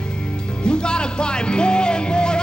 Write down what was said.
You gotta buy more and more.